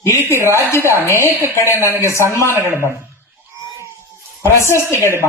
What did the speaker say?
ಈ ರೀತಿ ರಾಜ್ಯದ ಅನೇಕ ಕಡೆ ನನಗೆ ಸನ್ಮಾನಗಳು ಬಂದವು, ಪ್ರಶಸ್ತಿಗಳು.